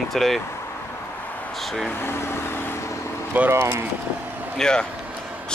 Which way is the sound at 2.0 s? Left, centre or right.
Left.